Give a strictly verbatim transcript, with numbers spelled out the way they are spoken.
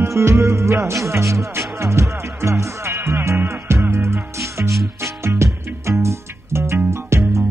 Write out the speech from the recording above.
To live right.